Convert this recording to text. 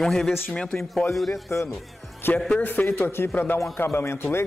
Um revestimento em poliuretano, que é perfeito aqui para dar um acabamento legal.